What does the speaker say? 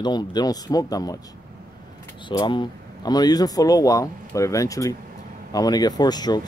They don't smoke that much. So I'm going to use them for a little while, but eventually I'm going to get 4 strokes.